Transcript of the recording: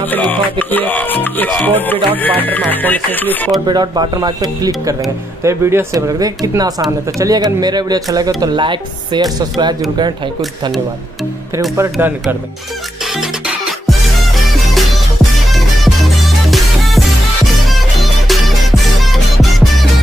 पे लिखा देखिए export without watermark, तो simply export without watermark पे क्लिक कर देंगे तो ये वीडियो सेव हो जाएगा। देखिए कितना आसान है। तो चलिए अगर मेरा वीडियो अच्छा लगे तो like share subscribe जरूर करें। Thank you, धन्यवाद। फिर ऊपर डन कर दें।